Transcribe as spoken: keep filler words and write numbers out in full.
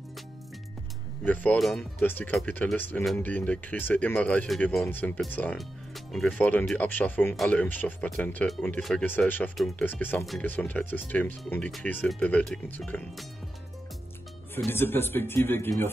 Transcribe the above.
Wir fordern, dass die KapitalistInnen, die in der Krise immer reicher geworden sind, bezahlen. Und wir fordern die Abschaffung aller Impfstoffpatente und die Vergesellschaftung des gesamten Gesundheitssystems, um die Krise bewältigen zu können. Für diese Perspektive gehen wir auf